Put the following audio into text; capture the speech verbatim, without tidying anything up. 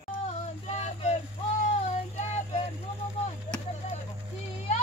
One, seven, one, seven, one, one, one.